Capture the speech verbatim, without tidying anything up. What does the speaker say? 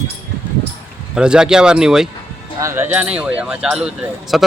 રજા ક્યાં વારની હોય? હા, રજા નહીં હોય, આમાં ચાલુ જ રહે. સતત.